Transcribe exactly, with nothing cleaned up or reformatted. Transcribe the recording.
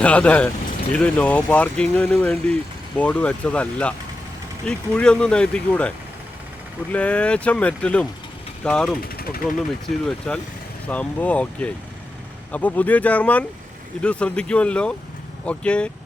അതെ, ഇത് നോ പാർക്കിങ്ങിന് വേണ്ടി ബോർഡ് വെച്ചതല്ല. ഈ കുഴിയൊന്ന് നികത്തിക്കൂടെ? ഒരു ലേശം മെറ്റലും ടാറും ഒക്കെ ഒന്ന് മിക്സ് ചെയ്ത് വെച്ചാൽ സംഭവം ഓക്കെ ആയി. അപ്പോൾ പുതിയ ചെയർമാൻ ഇത് ശ്രദ്ധിക്കുമല്ലോ. ഓക്കെ.